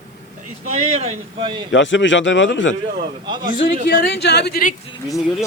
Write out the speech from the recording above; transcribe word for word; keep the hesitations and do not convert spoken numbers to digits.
İtfaiye arayın itfaiye. Yasemin jandarma aradın mı sen? yüz on ikiyi arayınca abi direkt. Birini görüyor.